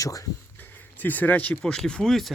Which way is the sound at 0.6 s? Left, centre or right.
Left.